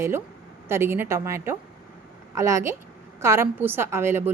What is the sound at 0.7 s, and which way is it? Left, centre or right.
A woman's voice, centre.